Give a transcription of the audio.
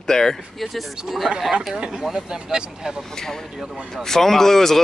There. You'll just glue that back. One of them doesn't have a propeller, the other one does. Foam glue is a little.